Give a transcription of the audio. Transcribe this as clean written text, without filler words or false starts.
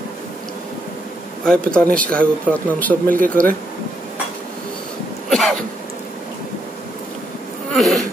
आए पिता ने सिखाई हुई प्रार्थना हम सब मिलकर करें।